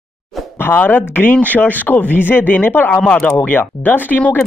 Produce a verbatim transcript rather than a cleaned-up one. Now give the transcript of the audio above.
Bharat green shirts को वीजे देने पर आमादा हो गया। दस टीमों के।